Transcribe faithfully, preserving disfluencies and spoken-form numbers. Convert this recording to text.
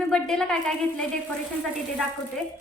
मी बड्डेला काय काय घेतलंय डेकोरेशनसाठी ते दाखवते.